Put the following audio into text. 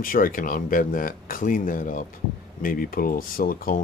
I'm sure I can unbend that, clean that up, maybe put a little silicone